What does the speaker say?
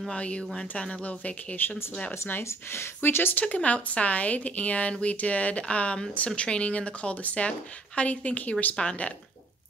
While you went on a little vacation, so that was nice. We just took him outside and we did some training in the cul-de-sac. How do you think he responded?